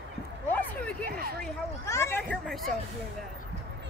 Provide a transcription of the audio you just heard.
The last time we came to Freddie Howard Park, I hurt myself doing that.